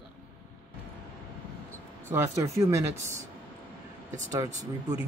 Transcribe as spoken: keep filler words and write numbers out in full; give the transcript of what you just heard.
So after a few minutes, it starts rebooting.